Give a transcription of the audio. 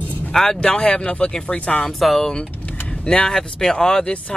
I don't have no fucking free time, so now I have to spend all this time.